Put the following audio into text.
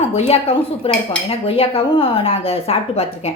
கொய்யாக்காவும் சூப்பராக இருக்கும். ஏன்னா கொய்யாக்காவும் நாங்கள் சாப்பிட்டு பார்த்துருக்கேன்.